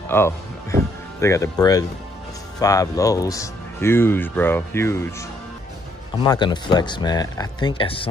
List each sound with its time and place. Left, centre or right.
0.1 s speech: centre
6.2 s speech: centre